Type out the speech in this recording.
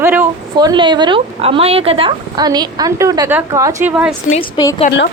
ఎవరు ఫోన్లో ఎవరు అమ్మాయే కదా అని అంటుండగా కాశీ వాయిస్ని స్పీకర్లో.